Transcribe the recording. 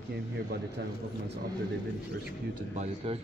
Came here by the time of Ottomans after they've been persecuted by the Turks.